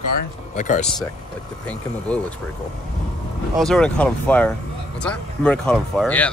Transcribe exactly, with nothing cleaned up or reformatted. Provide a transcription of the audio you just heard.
Car? That car is sick. Like the pink and the blue looks pretty cool. I was there when it caught on fire. What's that? Remember it caught on fire? Yeah.